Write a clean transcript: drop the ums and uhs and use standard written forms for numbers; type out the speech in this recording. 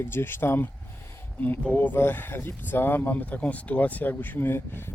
Gdzieś tam połowę lipca mamy taką sytuację, jakbyśmy